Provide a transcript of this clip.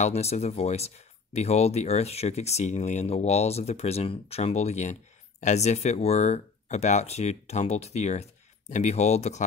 Loudness of the voice, behold, the earth shook exceedingly, and the walls of the prison trembled again, as if it were about to tumble to the earth. And behold, the